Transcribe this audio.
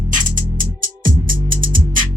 (no speech)